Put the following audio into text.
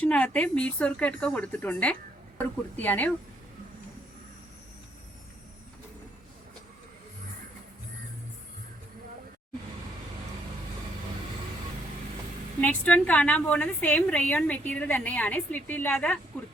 അകത്തെ beads work ഒക്കെ കൊടുത്തിട്ടുണ്ട്. ഒരു കുർത്തിയാണ്. നെക്സ്റ്റ് വൺ കാണാൻ പോകുന്നത് same rayon material തന്നെയാണ്. സ്ലിറ്റ് ഇല്ലാത്ത കുർത്തി.